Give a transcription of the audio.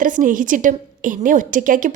സ്നേഹിച്ചിട്ടും എന്നെ ഒറ്റയ്ക്കാക്കി.